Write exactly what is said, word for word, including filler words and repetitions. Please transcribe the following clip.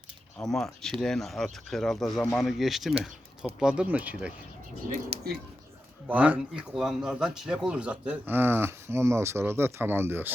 Ama çileğin artık herhalde zamanı geçti mi? Topladın mı çilek? Çilek ilk baharın ilk olanlardan çilek olur zaten. Ha, ondan sonra da tamam diyorsun.